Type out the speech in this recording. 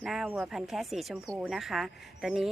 หน้าวัวพันธุ์แคะสีชมพูนะคะ ตอนนี้